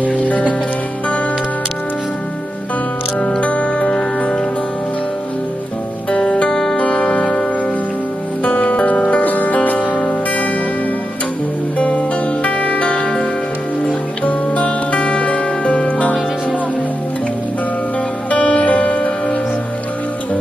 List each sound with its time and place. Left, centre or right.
0.3 s music: left
3.2 s music: left
6.0 s music: left
8.5 s music: left
9.2 s music: left
11.8 s music: left
14.2 s music: left
18.3 s music: left